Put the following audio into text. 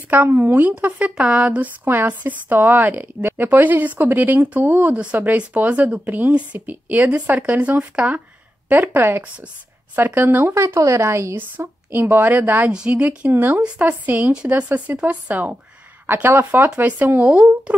Ficar muito afetados com essa história. Depois de descobrirem tudo sobre a esposa do príncipe, Eda e Sarkan eles vão ficar perplexos. Sarkan não vai tolerar isso, embora Eda diga que não está ciente dessa situação. Aquela foto vai ser um outro